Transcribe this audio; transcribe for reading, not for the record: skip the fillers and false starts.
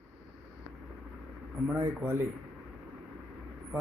હમણાં એક વાલી.